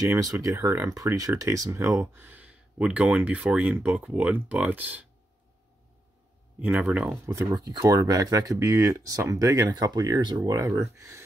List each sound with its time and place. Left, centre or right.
0.0 s speech: right
2.0 s speech: right
6.9 s speech: centre
7.5 s speech: right